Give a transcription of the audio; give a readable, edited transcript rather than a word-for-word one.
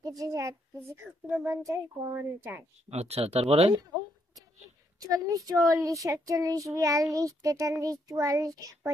38, 39, 49, 50। আচ্ছা, তারপরে? 40, 40, 41, 42, 43, 44।